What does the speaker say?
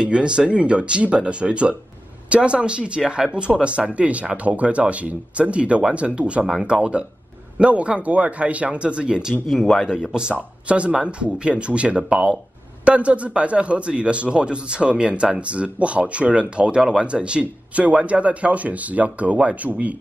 演员神韵有基本的水准，加上细节还不错的闪电侠头盔造型，整体的完成度算蛮高的。那我看国外开箱，这只眼睛硬歪的也不少，算是蛮普遍出现的包。但这只摆在盒子里的时候就是侧面站姿，不好确认头雕的完整性，所以玩家在挑选时要格外注意。